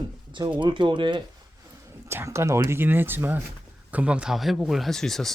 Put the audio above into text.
제가 올겨울에 잠깐 얼리기는 했지만 금방 다 회복을 할 수 있었습니다.